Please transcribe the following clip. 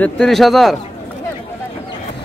33,000।